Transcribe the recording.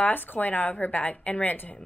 Last coin out of her bag and ran to him.